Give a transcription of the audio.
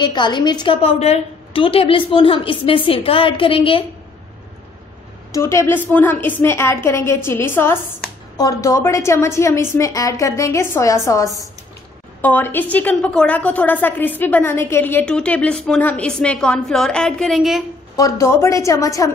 काली मिर्च का powder, 2 tablespoon हम इसमें सिरका ऐड करेंगे, 2 टेबलस्पून हम इसमें ऐड करेंगे चिली सॉस और 2 बड़े चम्मच ही हम इसमें ऐड कर देंगे सोया सॉस। और इस चिकन पकौड़ा को थोड़ा सा क्रिस्पी बनाने के लिए 2 टेबलस्पून हम इसमें कॉर्नफ्लोर ऐड करेंगे और 2 बड़े चम्मच हम